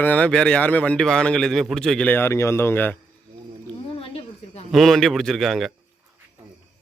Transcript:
வேறு யாருமே வண்டி வாகனங்கள் எதுவுமே பிடிச்சி வைக்கல. யாரும் இங்கே வந்தவங்க? 3 வண்டி பிடிச்சிருக்காங்க. 3 வண்டியை பிடிச்சிருக்காங்க.